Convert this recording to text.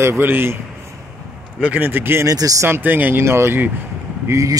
Really looking into getting into something, and you know, you